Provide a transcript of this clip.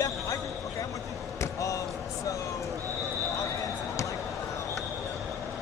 Yeah, I agree. Okay, I'm with you. So offense, I like.